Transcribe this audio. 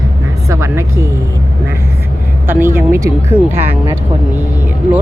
นะสวรรณเขตนะ ตอนนี้ยังไม่ถึงครึ่งทางนะทุกคนนี้รถ